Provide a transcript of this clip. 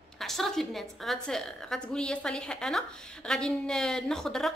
10 البنات غتقولي يا صليحه أنا غادي ناخذ الرقم.